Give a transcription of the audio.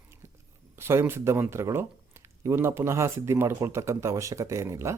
ಸ್ವಯಂ ಸಿದ್ಧ ಮಂತ್ರಗಳು. ಇವನ್ನ ಪುನಃ ಸಿದ್ಧಿ ಮಾಡ್ಕೊಳ್ತಕ್ಕಂಥ ಅವಶ್ಯಕತೆ ಏನಿಲ್ಲ.